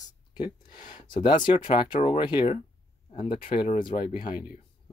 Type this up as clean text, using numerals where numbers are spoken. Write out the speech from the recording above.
Okay, so that's your tractor over here, and the trailer is right behind you.